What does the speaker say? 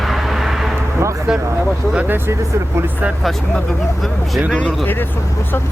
Polisler zaten şeyde söyle, polisler taşkında durdurdu değil mi? Bir şey Beni durdurdu. Ehliyet ruhsat.